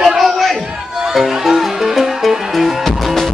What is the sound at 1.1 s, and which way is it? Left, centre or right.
Music, centre.